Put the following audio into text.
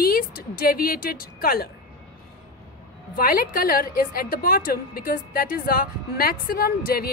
Least deviated color. Violet color is at the bottom because that is a maximum deviated.